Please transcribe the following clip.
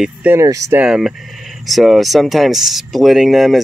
Thinner stem, so sometimes splitting them is